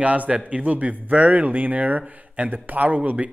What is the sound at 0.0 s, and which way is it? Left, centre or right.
Speech, right.